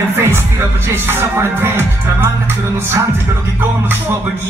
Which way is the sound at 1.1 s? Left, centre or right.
Right.